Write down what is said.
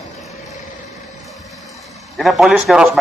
Είναι πολύς καιρός.